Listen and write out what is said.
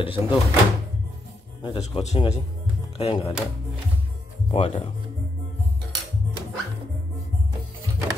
Disentuh. Ini ada scotchnya nggak sih? Kayak nggak ada. Oh, ada.